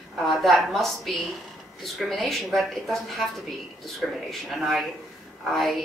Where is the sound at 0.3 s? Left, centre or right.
Centre.